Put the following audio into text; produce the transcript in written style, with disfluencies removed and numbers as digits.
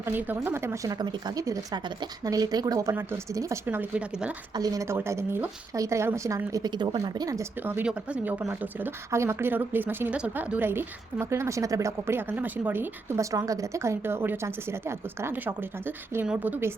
ನೀರು ತೊಗೊಂಡು ಮತ್ತೆ ಮಷಿನ್ ಆಟೋಮೆಟಿಕ್ ಆಗಿ ತಿರ್ಗಕ್ಕೆ ಸ್ಟಾರ್ಟ್ ಆಗುತ್ತೆ. ನಾನು ಇಲ್ಲಿ ಟ್ರೇ ಕೂಡ ಓಪನ್ ಮಾಡಿ ತೋರಿಸ್ತಿದ್ದೀನಿ. ಫಸ್ಟ್ ನಾವು ಲಿಕ್ವಿಡ್ ಹಾಕಿದ್ವಲ್ಲ, ಅಲ್ಲಿ ನೇನೆ ತಗೊಳ್ತಾ ಇದ್ದೀನಿ ನೀರು. ಈ ಥರ ಯಾರು ಮಷಿನ್ ಆನ್ ಇರಬೇಕಿದ್ರೆ ಓಪನ್ ಮಾಡಬೇಡಿ. ನಾನು just video purpose ನಿಮಗೆ ಓಪನ್ ಮಾಡಿ ತೋರಿಸಿರೋದು. ಹಾಗೆ ಮಕ್ಕಳಿರೋರು ಪ್ಲೀಸ್ ಮಷೀನಿಂದ ಸ್ವಲ್ಪ ದೂರ ಇರಿ. ಮಕ್ಕಳನ್ನ ಮಷಿನ್ ಹತ್ರ ಬಿಡೋಕೆ ಹೋಗ್ಬೇಡಿ, ಯಾಕಂದರೆ ಮಷಿನ್ ಬಾಡಿ ತುಂಬ ಸ್ಟ್ರಾಂಗ್ ಆಗಿರುತ್ತೆ, ಕರೆಂಟ್ ಹೊಡೆಯೋ ಚಾನ್ಸಸ್ ಇರುತ್ತೆ. ಅದಕ್ಕೋಸ್ಕರ, ಅಂದರೆ ಶಾಕ್ ಹೊಡೆಯೋ ಚಾನ್ಸಸ್. ಇಲ್ಲಿ ನೋಡ್ಬೋದು, ವೇಸ್ಟ್.